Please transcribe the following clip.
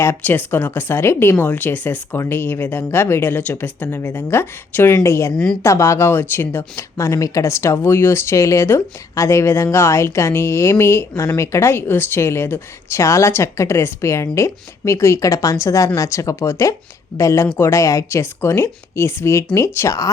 Tap చేసుకొని ఒకసారి demould చేసేసుకోండి. ఈ విధంగా వీడియోలో చూపిస్తున్న విధంగా చూడండి ఎంత బాగా వచ్చిందో. మనం ఇక్కడ స్టవ్ యూస్ చేయలేదు, అదేవిధంగా ఆయిల్ కానీ ఏమీ మనం ఇక్కడ యూస్ చేయలేదు. చాలా చక్కటి రెసిపీ అండి. మీకు ఇక్కడ పంచదార నచ్చకపోతే బెల్లం కూడా యాడ్ చేసుకొని ఈ స్వీట్ని చాలా